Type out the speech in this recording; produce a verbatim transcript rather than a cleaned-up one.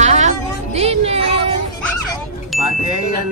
Have dinner! Paella.